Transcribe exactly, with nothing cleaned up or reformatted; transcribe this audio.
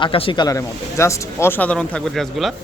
আকাশি কালারের মধ্যে জাস্ট অসাধারণ থাকবে ড্রেসগুলো।